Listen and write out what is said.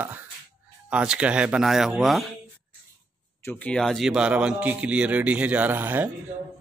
आज का है बनाया हुआ, जो कि आज ये बाराबंकी के लिए रेडी है, जा रहा है।